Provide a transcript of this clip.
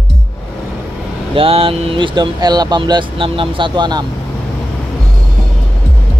Dan Wisdom L18 6616.